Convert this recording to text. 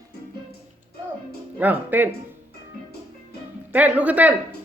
อ้าวเต้น เต้นลุกขึ้นเต้น